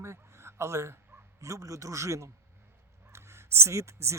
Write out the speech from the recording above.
Але люблю дружину. Світ зі.